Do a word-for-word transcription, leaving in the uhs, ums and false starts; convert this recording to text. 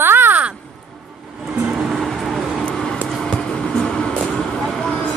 Mom!